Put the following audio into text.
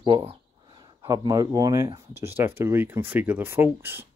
What hub motor on it, I just have to reconfigure the forks.